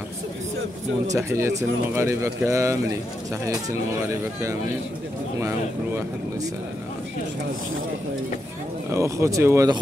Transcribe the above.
المهم تحياتي للمغاربة كاملين، تحياتي للمغاربة كاملين، الله يعاون كل واحد، الله يسهل على. ايوا خوتي هو هذا.